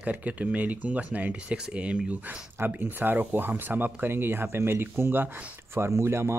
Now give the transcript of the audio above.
करके तो मैं लिखूँगा 96 AMU। अब इन सारों को हम सम अप करेंगे। यहाँ पे मैं लिखूँगा फार्मूला।